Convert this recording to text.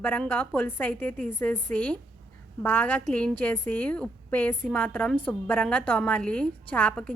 శుభ్రంగా పులుసు అయితే తీసేసి బాగా క్లీన్ చేసి ఉప్పు వేసి మాత్రం శుభ్రంగా తోమాలి. చేపకి.